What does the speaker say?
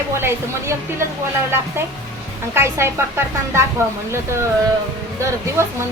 बोलायचं, मला एकटीलाच बोलावं लागतंय. आणि काही स्वयंपाक करताना दाखवा म्हणलं तर दर दिवस.